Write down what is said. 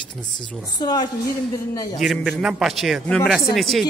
Siz ora? Sırayı 21-dən yazmışam. 21-dən Bakıya. Nömrəsi neçə idi?